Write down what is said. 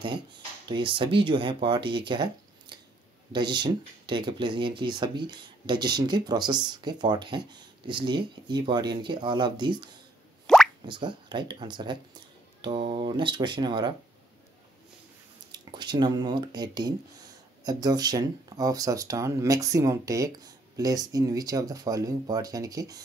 हैं। तो ये सभी जो है पार्ट, ये क्या है, digestion take place, यानी कि सभी डाइजेशन के प्रोसेस के पार्ट हैं, इसलिए ई पार्ट यानी कि all of these इसका राइट आंसर है। तो नेक्स्ट क्वेश्चन हमारा question number 18, absorption of substance maximum take place in which of the following part, यानी कि।